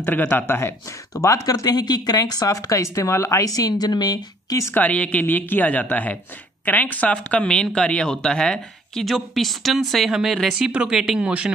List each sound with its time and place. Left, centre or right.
0.0 s speech: left
1.2 s speech: left
4.7 s speech: centre
10.7 s speech: centre